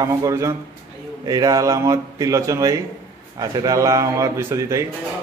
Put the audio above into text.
କାମ କରୁଛନ୍। ଏଇଟା ହେଲା ଆମର ତ୍ରିଲୋଚନ ଭାଇ, ଆଉ ସେଟା ହେଲା ଆମର ବିଶ୍ୱଜିତ ଭାଇ।